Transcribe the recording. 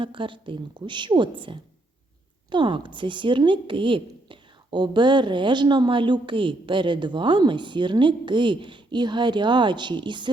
На картинку. Що це? Так, це сірники. Обережно, малюки, перед вами сірники, і гарячі, і